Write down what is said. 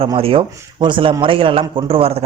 மாதிரியோ ஒரு சில முறைகள் எல்லாம் கொண்டு வரதுக்கான.